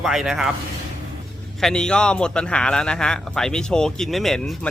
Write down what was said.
ไปนะครับ แค่นี้ก็หมดปัญหาแล้วนะฮะไฟไม่โชว์กลิ่นไม่เหม็นมัน